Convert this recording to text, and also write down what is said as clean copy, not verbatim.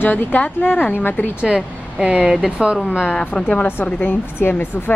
Jody Cutler, animatrice del forum Affrontiamo la sordità insieme su